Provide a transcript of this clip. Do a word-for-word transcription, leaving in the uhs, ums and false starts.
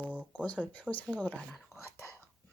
꽃을 피울 생각을 안 하는 것 같아요.